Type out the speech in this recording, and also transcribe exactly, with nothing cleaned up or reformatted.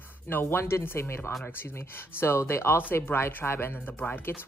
No, one didn't say maid of honor, excuse me. So they all say bride tribe, and then the bride gets